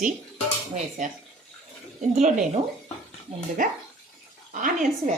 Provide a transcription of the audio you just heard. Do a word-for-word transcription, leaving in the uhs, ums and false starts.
వేసాను. ఇందులో నేను ముందుగా ఆనియన్స్.